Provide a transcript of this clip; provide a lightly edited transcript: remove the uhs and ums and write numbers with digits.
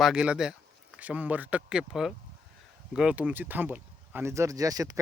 बागेला द्या, 100% फळ गळ तुमची थांबल. आणि जर ज्या शेतकरी